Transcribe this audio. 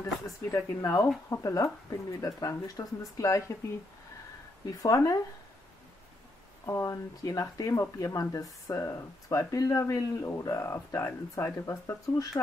Das ist wieder genau, hoppala, bin wieder dran gestoßen, das gleiche wie vorne. Und je nachdem, ob jemand das zwei Bilder will oder auf der einen Seite was dazu schreibt.